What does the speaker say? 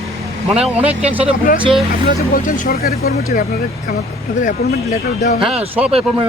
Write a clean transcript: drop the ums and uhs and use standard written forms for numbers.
মানে অনেক ক্যান্সারে ভুগছে। আপনারা যে বলছেন সরকারি কর্মচারী, আপনাদের অ্যাপয়েন্টমেন্ট লেটার দেওয়া? হ্যাঁ, সব অ্যাপয়েন্টমেন্ট।